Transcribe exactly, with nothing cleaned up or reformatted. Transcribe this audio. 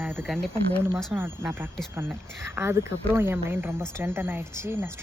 அது கண்டிப்பாக மூணு மாதம் நான் நான் ப்ராக்டிஸ் பண்ணேன். அதுக்கப்புறம் என் மைண்ட் ரொம்ப ஸ்ட்ரென்தன் ஆகிடுச்சு. நான்.